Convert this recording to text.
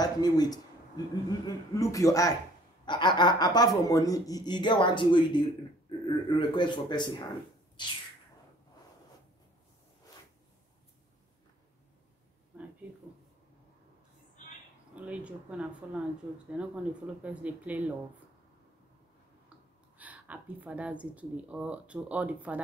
Me with look your eye. Apart from money, e get one thing wey you dey request for person hand. My people, only joke when I follow and jokes, they not gonna follow person they play love. Happy Father's Day to all the fathers.